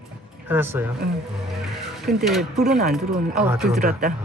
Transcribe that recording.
찾았어요. 응. 근데 불은 안 들어오는. 불 들어온다. 들어왔다.